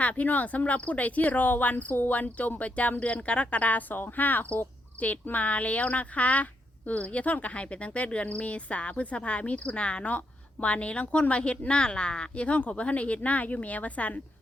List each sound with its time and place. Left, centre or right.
0.0 s speech: left